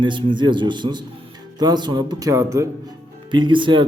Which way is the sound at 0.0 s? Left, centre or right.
Centre.